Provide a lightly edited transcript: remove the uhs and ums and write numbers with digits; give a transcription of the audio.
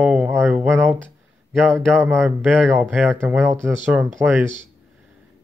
I went out, got my bag all packed and went out to a certain place.